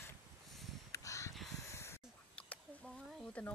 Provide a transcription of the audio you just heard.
បងអើយ អូតំណ។